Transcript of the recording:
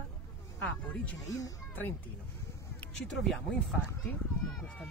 Ha origine in Trentino. Ci troviamo infatti in questa